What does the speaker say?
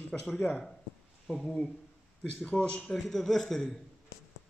Καστοριά, όπου δυστυχώς έρχεται δεύτερη.